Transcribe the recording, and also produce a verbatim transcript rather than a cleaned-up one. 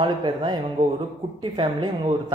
நாலு பேர் தான். இவங்க ஒரு குட்டி ஃபேமிலி. இவங்க ஒரு.